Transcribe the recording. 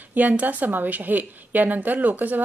यांचा समावेश आहे. यानंतर लोकसभा.